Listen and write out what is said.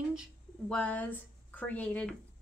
Was created.